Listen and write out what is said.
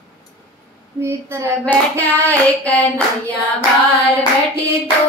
भीतर बैठा एक कन्हैया, बाहर बैठी।